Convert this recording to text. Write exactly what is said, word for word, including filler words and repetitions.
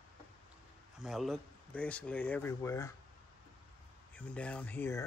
I mean, I looked basically everywhere, even down here.